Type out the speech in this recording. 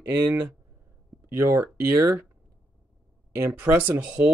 In your ear and press and hold.